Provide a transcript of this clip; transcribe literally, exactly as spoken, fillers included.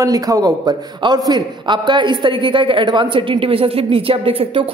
लिखा होगा ऊपर। और फिर आपका इस तरीके का एक advance safety intimation slip नीचे आप देख सकते हो।